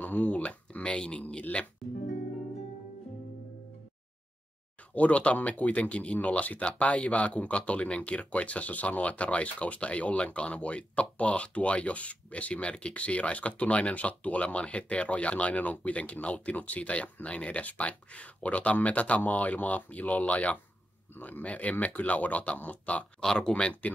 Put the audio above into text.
Muulle meiningille. Odotamme kuitenkin innolla sitä päivää, kun katolinen kirkko itse asiassa sanoo, että raiskausta ei ollenkaan voi tapahtua, jos esimerkiksi raiskattu nainen sattuu olemaan hetero ja nainen on kuitenkin nauttinut siitä ja näin edespäin. Odotamme tätä maailmaa ilolla ja no me emme kyllä odota, mutta argumenttina.